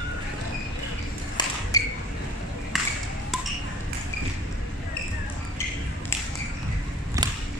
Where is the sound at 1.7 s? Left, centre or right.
Centre.